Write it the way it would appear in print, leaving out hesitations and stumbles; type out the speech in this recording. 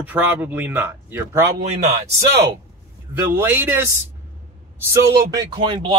Probably not. You're probably not. So, the latest solo Bitcoin blog.